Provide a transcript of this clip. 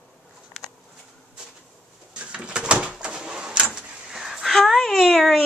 Hi, Ari.